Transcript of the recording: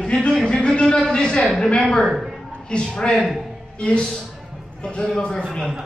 If you do not listen, remember, his friend is, what's the name of your friend?